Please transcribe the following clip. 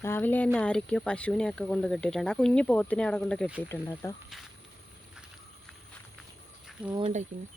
രാവിലെ തന്നെ ആരൊക്കെയോ പശുവിനെയൊക്കെ കൊണ്ട് കെട്ടിയിട്ടുണ്ട്. ആ കുഞ്ഞു പോത്തിനെ അവിടെ കൊണ്ട് കെട്ടിയിട്ടുണ്ട് കേട്ടോ. ഓണ്ടിരിക്കുന്നു.